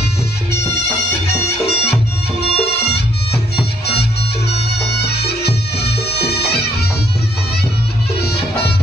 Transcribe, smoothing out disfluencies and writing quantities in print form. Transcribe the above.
(no speech)